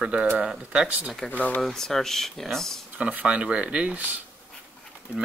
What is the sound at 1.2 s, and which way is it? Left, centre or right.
Speech, left.